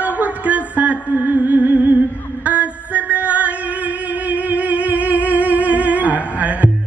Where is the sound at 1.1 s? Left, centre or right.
Right.